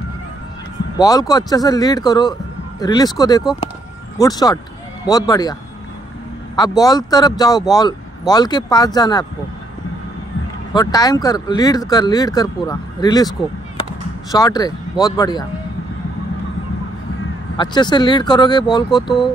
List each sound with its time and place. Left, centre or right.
0.9 s speech: centre
10.7 s speech: centre
14.3 s speech: centre
17.6 s speech: centre